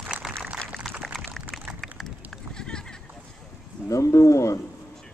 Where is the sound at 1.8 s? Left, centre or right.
Centre.